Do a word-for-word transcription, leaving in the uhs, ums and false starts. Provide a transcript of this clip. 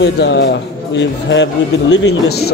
Uh, we've have we've been living this.